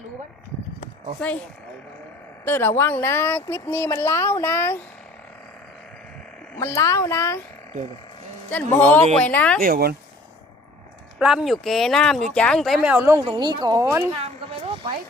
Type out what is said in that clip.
ใส่ เตอระวังนะ คลิปนี้มันเล่านะ มันเล่านะ ฉันบอกไว้นะ เดี๋ยวก่อน ปล้ำอยู่แกน้ำอยู่จังแต่ไม่เอาลงตรงนี้ก่อน น้ำก็ไม่รู้ไป